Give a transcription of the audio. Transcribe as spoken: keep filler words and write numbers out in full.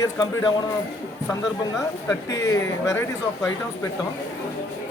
Years complete అవ్వడం సందర్భంగా thirty varieties of items పెట్టాం.